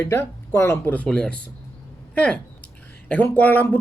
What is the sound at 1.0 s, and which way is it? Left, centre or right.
Speech, centre.